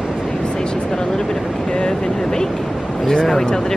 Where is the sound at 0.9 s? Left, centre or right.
Left.